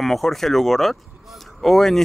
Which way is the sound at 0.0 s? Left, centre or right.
Centre.